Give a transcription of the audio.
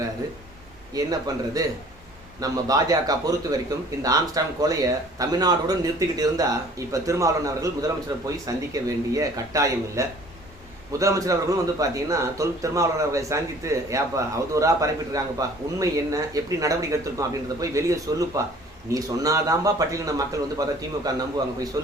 என்ன பண்ணுறது? நம்ம பாஜக பொறுத்த வரைக்கும் இந்த ஆம்ஸ்ட்ராங் கொலையை தமிழ்நாடோடு நிறுத்திக்கிட்டு இருந்தா இப்போ திருமாவளவன் அவர்கள் முதலமைச்சரை போய் சந்திக்க வேண்டிய கட்டாயம் இல்லை. முதலமைச்சர் அவர்களும் வந்து பார்த்தீங்கன்னா தொல் திருமாவளவன் அவர்களை சந்தித்து, ஏப்பா அவதூறாக பரப்பிட்டு இருக்காங்கப்பா, உண்மை என்ன, எப்படி நடவடிக்கை எடுத்திருக்கோம் அப்படின்றத போய் வெளியே சொல்லுப்பா, நீ சொன்னாதான்பா பட்டியலின மக்கள் வந்து பார்த்தா திமுக நம்புவாங்க, போய் சொல்லு.